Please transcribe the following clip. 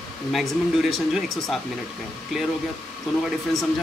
Maximum duration जो है 107 minute का है। क्लियर हो गया, दोनों का डिफरेंस समझा।